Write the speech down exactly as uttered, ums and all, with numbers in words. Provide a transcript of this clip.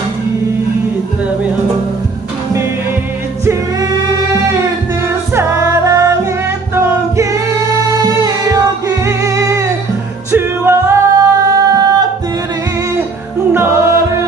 있다면 미칠 듯 사랑했던 기억이 추억들이 너를.